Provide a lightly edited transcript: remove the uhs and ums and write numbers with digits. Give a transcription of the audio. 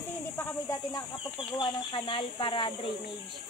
Kasi hindi pa kami dati nakakapagpagawa ng kanal para drainage.